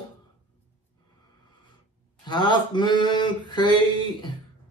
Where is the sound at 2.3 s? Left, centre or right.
Centre.